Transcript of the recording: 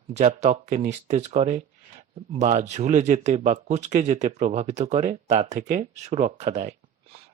যা ত্বককে নিস্তেজ করে বা ঝুলে যেতে বা কুঁচকে যেতে প্রভাবিত করে তা থেকে সুরক্ষা দেয়।